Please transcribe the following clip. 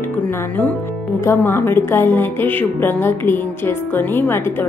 పెట్టుకున్నాను. ఇంకా మామిడికాయలను అయితే శుభ్రంగా క్లీన్ చేసుకొని వాటి